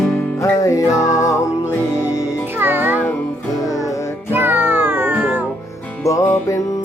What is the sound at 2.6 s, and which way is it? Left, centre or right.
Music, right.